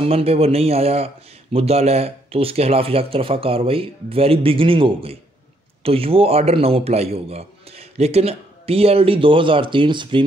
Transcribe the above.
सम्मन पे वो नहीं आया मुद्दा ले, तो उसके ख़िलाफ़ एक तरफ़ा कार्रवाई वेरी बिगिनिंग हो गई, तो वो order now apply होगा। लेकिन PLD 2003 supreme.